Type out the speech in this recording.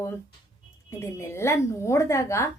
ಇದನ್ನೆಲ್ಲ ನೋಡಿದಾಗ.